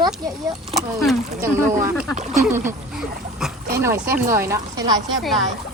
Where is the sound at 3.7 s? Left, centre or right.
Centre.